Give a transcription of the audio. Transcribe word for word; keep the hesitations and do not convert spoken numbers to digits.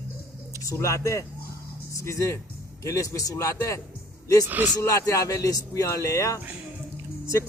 Sou latè. Eskize, gen lespri sou latè. Lespri sou latè avè lespri anlè a. Se.